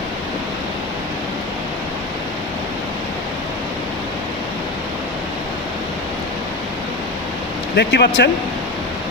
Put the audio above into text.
দেখতে পাচ্ছেন।